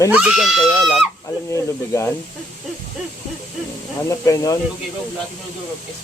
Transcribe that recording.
May lubigan kayo, alam? Alam niyo yung lubigan? Hanap kayo nun. Ibog-ibog, lahat tinudurog.